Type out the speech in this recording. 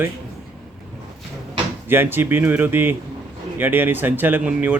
ज्यांची बिनविरोधी या ठिकाणी संचालक म्हणून निवड.